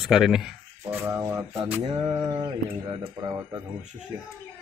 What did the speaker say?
Oscar ini? Perawatannya yang nggak ada perawatan khusus ya.